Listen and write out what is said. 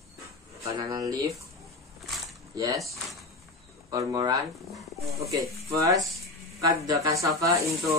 Banana leaf, yes, cormorant. Okay, first cut the cassava into